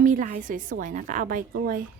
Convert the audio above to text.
มีลายสวยๆนะก็เอาใบกล้วย